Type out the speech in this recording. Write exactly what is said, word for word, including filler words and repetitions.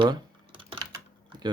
Var.